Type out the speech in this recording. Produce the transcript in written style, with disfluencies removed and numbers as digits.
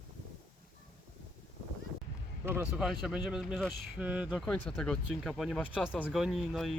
Dobra, słuchajcie, będziemy zmierzać do końca tego odcinka, ponieważ czas nas goni, no i